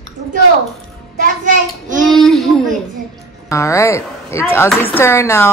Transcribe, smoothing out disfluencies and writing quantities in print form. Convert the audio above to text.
No, that's like All right, it's Ozzy's turn now.